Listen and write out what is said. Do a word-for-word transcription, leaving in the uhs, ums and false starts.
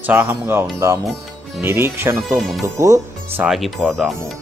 ఉత్సాహంగా ఉందాము, నిరీక్షణతో ముందుకు సాగిపోదాము.